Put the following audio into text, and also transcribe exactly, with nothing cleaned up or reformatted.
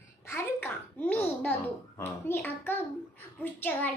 फारुका मी दादू. हा. आणि अक्का पुस्तक.